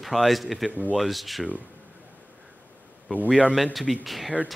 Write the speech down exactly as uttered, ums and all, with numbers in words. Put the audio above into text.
Surprised if it was true. But we are meant to be caretakers.